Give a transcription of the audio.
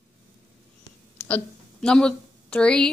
Number 3.